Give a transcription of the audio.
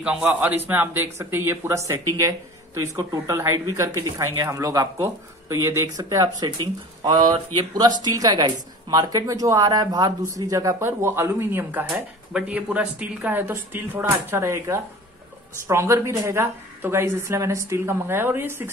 दिखाऊंगा। और इसमें आप देख सकते हैं ये पूरा सेटिंग है, तो इसको टोटल हाइट भी करके दिखाएंगे हम लोग आपको। तो ये देख सकते हैं आप सेटिंग, और ये पूरा स्टील का है गाइस। मार्केट में जो आ रहा है बाहर दूसरी जगह पर वो अल्यूमिनियम का है, बट ये पूरा स्टील का है, तो स्टील थोड़ा अच्छा रहेगा, स्ट्रॉन्गर भी रहेगा। तो गाइस इसलिए मैंने स्टील का मंगाया। और ये